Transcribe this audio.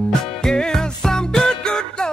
Yeah, some good, good.